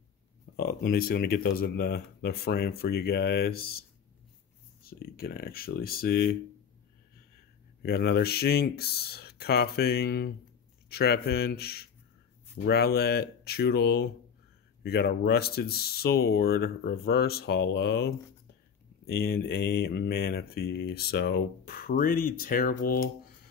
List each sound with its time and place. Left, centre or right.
0.6 s speech: left
4.8 s speech: left
7.8 s speech: left